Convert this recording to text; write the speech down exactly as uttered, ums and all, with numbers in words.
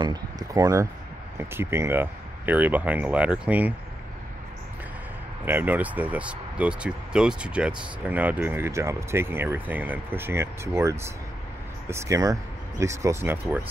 The corner and keeping the area behind the ladder clean. And I've noticed that this, those two those two jets are now doing a good job of taking everything and then pushing it towards the skimmer, at least close enough to where it